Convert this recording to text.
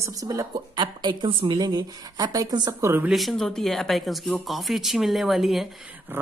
सबसे पहले आपको ऐप आइकन्स मिलेंगे। ऐप आइकन्स आपको रेवलेशंस होती है ऐप आइकन्स की, वो काफी अच्छी मिलने वाली है।